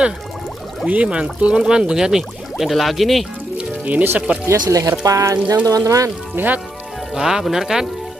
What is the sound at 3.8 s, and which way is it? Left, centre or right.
Speech, right.